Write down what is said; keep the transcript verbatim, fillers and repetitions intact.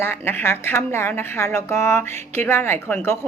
ละนะคะค่ำแล้วนะคะ แล้วก็คิดว่าหลายคนก็คง